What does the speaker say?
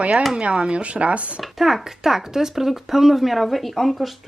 Ja ją miałam już raz. Tak, to jest produkt pełnowymiarowy i on kosztuje.